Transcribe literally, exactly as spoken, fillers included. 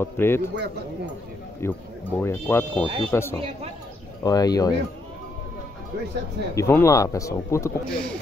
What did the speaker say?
Preto. E o boi é quatro conto. E o boi é quatro conto, viu, pessoal? Olha aí, olha. E vamos lá, pessoal. O Porto.